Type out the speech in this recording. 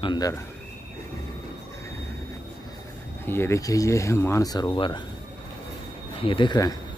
अंदर। ये देखिए, ये है मानसरोवर, ये देख रहे हैं।